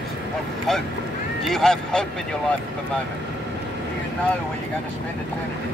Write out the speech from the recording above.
Of hope. Do you have hope in your life at the moment? Do you know where you're going to spend eternity?